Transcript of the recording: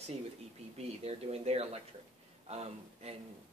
With EPB. They're doing their electric. And